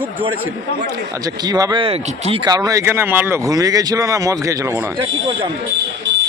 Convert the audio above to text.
খুব জোরে ছিল। আচ্ছা, কিভাবে কি কারণে এখানে মারলো? ঘুমিয়ে গেছিলো না মদ খেয়েছিল মনে হয়? এটা কী করে জানবো?